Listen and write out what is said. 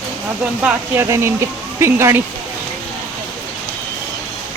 ಅದೊಂದು ಬಾಕಿ ಅದೇ ನಿನಗೆ ಪಿಂಗಾಣಿ.